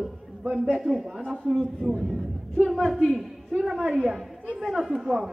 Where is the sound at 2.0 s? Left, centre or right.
Centre.